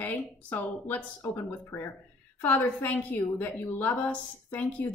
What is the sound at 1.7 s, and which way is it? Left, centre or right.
Speech, left.